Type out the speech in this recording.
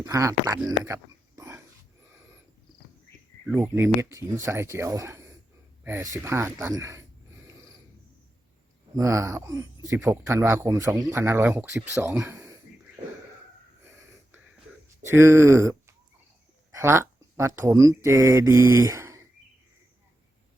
5 ตันนะครับ ลูกนิมิตหินทรายเขียว 85 ตัน เมื่อ 16 ธันวาคม 2562 ชื่อพระปฐมเจดีย์